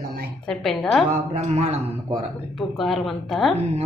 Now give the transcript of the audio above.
సరిపోయిందా? బాగా బ్రహ్మాండంగా ఉంది కూర. ఉప్పు కారం అంతా.